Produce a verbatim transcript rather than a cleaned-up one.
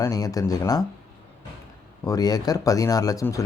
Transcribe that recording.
நீங்கள் தெரிஞ்சுக்கலாம். ஒரு ஏக்கர் பதினாறு லட்சம் சொல்லி.